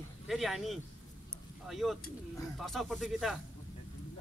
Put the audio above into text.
फेरि हामी यो धर्सा प्रतियोगिता।